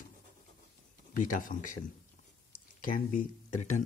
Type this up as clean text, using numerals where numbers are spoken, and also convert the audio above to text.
Beta function can be written.